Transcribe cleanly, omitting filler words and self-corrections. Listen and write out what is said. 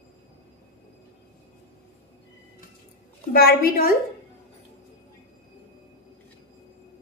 Barbie doll.